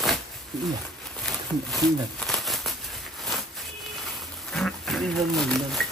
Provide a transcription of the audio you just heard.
Kỹ nhỉ? Kỹ thật. Kỹ hơn mình luôn.